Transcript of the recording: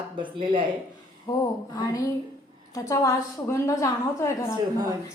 बसलेले आहे. हो, आणि त्याचा वास, सुगंध जाणवतोय घरात मला.